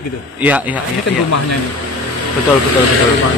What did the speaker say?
Gitu. Iya. Ini kan rumahnya ini. Betul.